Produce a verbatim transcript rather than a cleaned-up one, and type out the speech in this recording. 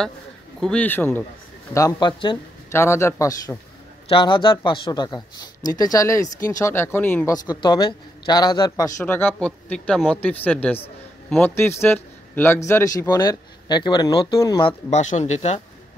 খুবই সুন্দর, দাম পাচ্ছেন চার হাজার পাঁচশো, চার হাজার পাঁচশো টাকা। নিতে চাইলে স্ক্রিনশট এখনই ইনবক্স করতে হবে। চার হাজার পাঁচশো টাকা প্রত্যেকটা মতিফসের ড্রেস, মতিফসের লাক্সারি শিফনের একেবারে নতুন বাসন যেটা।